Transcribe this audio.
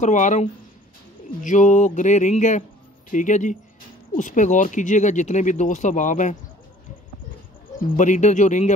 करवा रहा हूँ जो ग्रे रिंग है, ठीक है जी, उस पर गौर कीजिएगा जितने भी दोस्त अहबाब हैं। ब्रीडर जो रिंग है।